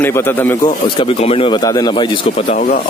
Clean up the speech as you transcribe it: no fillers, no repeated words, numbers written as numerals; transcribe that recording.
नहीं पता था मेरे को, उसका भी कमेंट में बता देना भाई जिसको पता होगा।